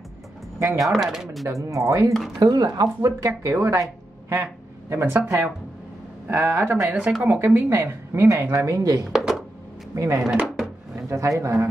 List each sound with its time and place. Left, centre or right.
0.6 s speech: right
0.8 s speech: centre
1.5 s speech: right
2.3 s speech: right
4.3 s a sound: right
6.3 s speech: right
7.0 s speech: centre
7.2 s speech: right
9.1 s a sound: centre
9.9 s speech: right
10.4 s a sound: centre
11.1 s speech: right